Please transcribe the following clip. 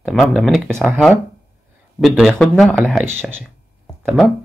تمام، لما نكبس على هذا بده ياخدنا على هاي الشاشة. تمام.